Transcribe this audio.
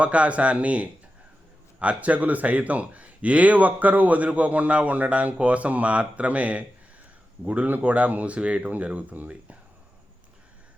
అవకాశాన్ని అర్చకులు సైతం ఏ ఒక్కరూ వదులుకోకుండా ఉండడం కోసం మాత్రమే గుడులను కూడా మూసివేయటం జరుగుతుంది.